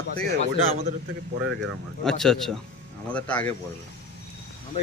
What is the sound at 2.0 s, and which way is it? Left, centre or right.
Speech, centre.